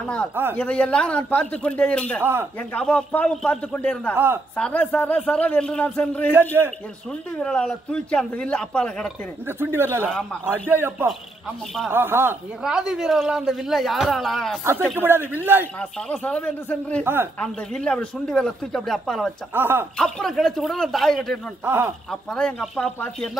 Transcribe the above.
ஆனால் இதையெல்லாம் நான் பார்த்து கொண்டே இருந்தேன். எங்க அப்பாவும் பார்த்து கொண்டே இருந்தார். சர சர சர என்று நான் சென்று என் சுண்டி விரலால தூக்கி அந்த வில்ல அப்பால கடத்தினேன். இந்த சுண்டி விரலால? ஆமா. அடே அப்பா. ஆமாப்பா. இராதி வீரரெல்லாம் அந்த வில்ல யாரால அசைக்க முடியாது. வில்லை. நான் சர சர என்று சென்று அந்த வில்ல அப்படி சுண்டி விரல தூக்கி அப்படி அப்பால வச்சேன். அப்புறம் கிடைச்ச உடனே தாய் கட்டிட்டு. அப்பதான் எங்க அப்பா பார்த்து என்ன